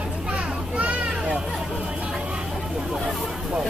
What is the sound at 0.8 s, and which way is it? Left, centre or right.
Children playing, right.